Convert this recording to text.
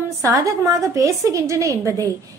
சாதகமாக பேசுகின்றன என்பதை.